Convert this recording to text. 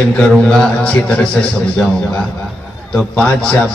करूंगा, अच्छी तरह से समझाऊंगा। तो 5।